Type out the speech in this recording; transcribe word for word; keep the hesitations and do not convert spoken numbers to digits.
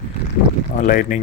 Lightning.